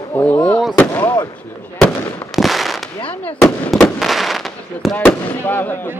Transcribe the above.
O, Žemės.